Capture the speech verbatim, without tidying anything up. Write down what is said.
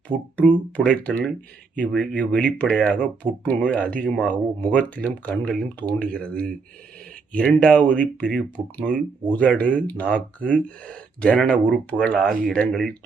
புற்று புடைத்தல் இவ் இவ்வெளிப்படையாக புற்றுநோய் அதிகமாக முகத்திலும் கண்களிலும் தோன்றுகிறது. இரண்டாவது பிரிவு புற்றுநோய் உதடு, நாக்கு, ஜனன உறுப்புகள் ஆகிய இடங்களில்.